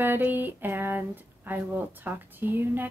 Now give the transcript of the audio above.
Ready, and I will talk to you next.